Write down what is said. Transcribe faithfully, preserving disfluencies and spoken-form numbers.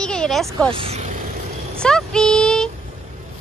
ગઈ racecourse. Sophie.